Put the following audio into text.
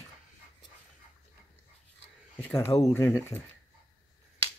It's got holes in it to